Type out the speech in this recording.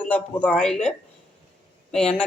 இருந்தால் போதும் ஆயிலு. எண்ணெய்.